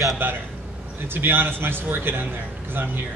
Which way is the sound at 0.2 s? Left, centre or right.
Right.